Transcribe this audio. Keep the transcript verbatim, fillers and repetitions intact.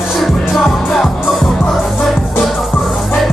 Shit with y'all mouth, look the first,